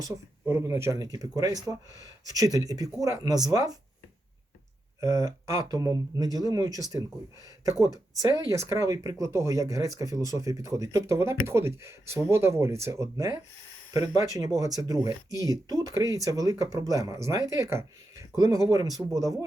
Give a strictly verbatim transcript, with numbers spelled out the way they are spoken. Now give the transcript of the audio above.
Родоначальник епікурейства, вчитель Епікура, назвав е, атомом, неділимою частинкою. Так от, це яскравий приклад того, як грецька філософія підходить. Тобто вона підходить: свобода волі — це одне, передбачення Бога — це друге. І тут криється велика проблема. Знаєте яка? Коли ми говоримо свобода волі,